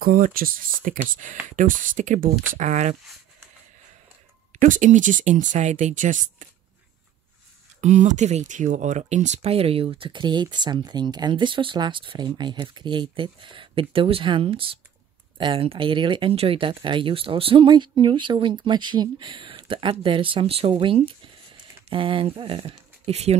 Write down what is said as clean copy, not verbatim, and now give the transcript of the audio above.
gorgeous stickers. Those sticker books are, those images inside, they just motivate you or inspire you to create something. And this was last frame I have created with those hands, and I really enjoyed that. I used also my new sewing machine to add there some sewing. And if you